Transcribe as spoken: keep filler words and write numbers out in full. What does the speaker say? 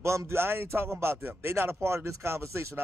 Bum, I ain't talking about them. They not a part of this conversation.